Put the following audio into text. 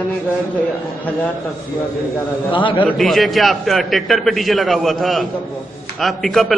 गए थे 1000 तक हुआ, 11,000। कहाँ घर? तो डीजे क्या ट्रैक्टर पे डीजे लगा हुआ था? पिकअप।